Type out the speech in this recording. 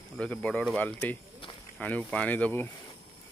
ଗୋଟେ ବଡ଼ ବଡ଼ ବାଲ୍ଟି ଆଣିବୁ, ପାଣି ଦେବୁ।